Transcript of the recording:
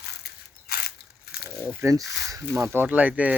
Friends, మా తోటలో అయితే.